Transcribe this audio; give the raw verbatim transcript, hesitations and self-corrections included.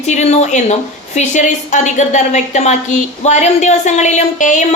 ിരുന്നു എന്നും ഫിഷറീസ് അധികൃതർ വ്യക്തമാക്കി. വരും ദിവസങ്ങളിലും കെ എം.